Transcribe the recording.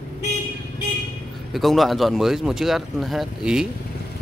Thì công đoạn dọn mới một chiếc SH Ý.